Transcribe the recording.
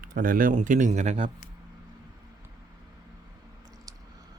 ก็เดี๋ยวเริ่มองค์ที่ 1กันนะครับ